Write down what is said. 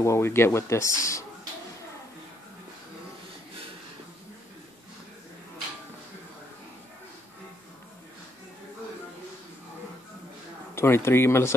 What we get with this. 23 milliseconds.